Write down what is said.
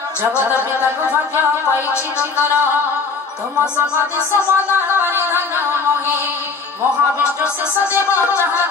ଜଗତ ପିତାକୁ ଭାଗ୍ୟ ପାଇଛି ନନ୍ଦନ, ତୁମ ସମାଧି ସମାଧା କରି ଧନ୍ୟ ମୋହି। ମହାବିଷ୍ଣୁ ଶେଷ ଦେବ।